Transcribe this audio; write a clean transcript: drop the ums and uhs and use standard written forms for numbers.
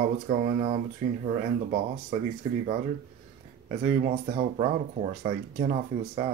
What's going on between her and the boss. Like, things could be better. And so he wants to help her out, of course. Like, you cannot feel sad.